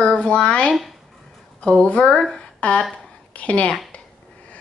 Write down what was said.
Curve line, over, up, connect.